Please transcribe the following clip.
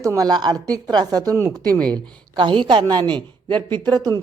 तुम्हाला आर्थिक त्रासातून मुक्ती मिळेल. काही कारणाने जर पित्र तुमच्या